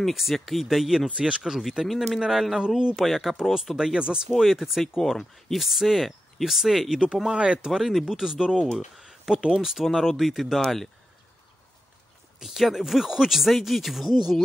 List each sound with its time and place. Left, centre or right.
0.0 s speech: centre
1.0 s speech: centre
3.7 s speech: centre
4.3 s speech: centre
7.2 s speech: centre
12.4 s speech: centre